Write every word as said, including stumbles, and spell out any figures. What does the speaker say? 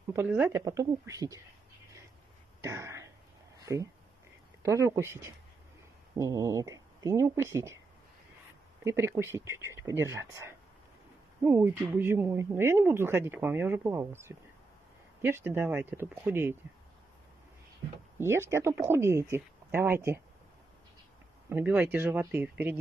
Полизать, а потом укусить. Да. Ты? Ты тоже укусить? Нет, ты не укусить. Ты прикусить чуть-чуть, подержаться. Ну, ой, ты, боже мой. Но я не буду заходить к вам, я уже была у вас сегодня. Ешьте давайте, а то похудеете. Ешьте, а то похудеете. Давайте. Набивайте животы впереди.